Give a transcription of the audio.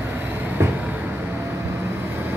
(no speech)